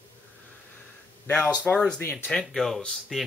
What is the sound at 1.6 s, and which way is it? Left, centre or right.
Speech, left.